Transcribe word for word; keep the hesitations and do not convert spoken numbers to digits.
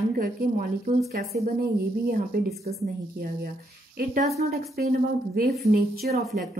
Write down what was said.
करके मॉलिक्यूल्स कैसे बने, ये भी यहाँ पे डिस्कस नहीं किया गया। It does not explain about wave nature of electron.